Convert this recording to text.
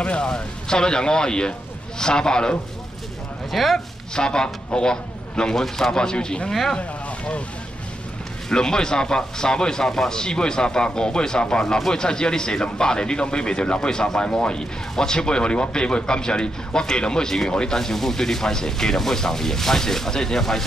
啥物食五仔鱼的？300落。300，予我两份，300收钱。两尾300，三尾300，四尾300，五尾300，六尾菜市仔你踅200个，你拢买袂著六尾300的五仔鱼。我七尾予你，我八尾感谢你。我加两尾是因为予你等伤久，对你歹势，加两尾送你的，歹势，啊这真正歹势。